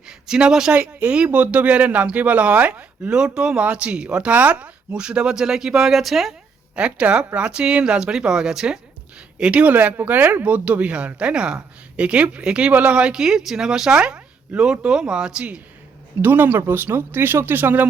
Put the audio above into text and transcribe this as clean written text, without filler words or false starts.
চীনা ভাষায় এই বৌদ্ধবিহারের নামকেই বলা হয় লোটোমাচি। অর্থাৎ মুর্শিদাবাদ জেলায় কি পাওয়া গেছে? একটা প্রাচীন রাজবাড়ি পাওয়া গেছে। এটি হলো এক প্রকারের বৌদ্ধবিহার, তাই না? একেই বলা হয় কি চীনা ভাষায় লোটোমাচি। 2 নম্বর প্রশ্ন, ত্রিশক্তি সংগ্রাম।